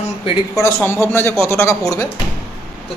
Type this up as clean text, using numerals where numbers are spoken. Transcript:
Predict করা সম্ভব না যে কত টাকা পড়বে। তো।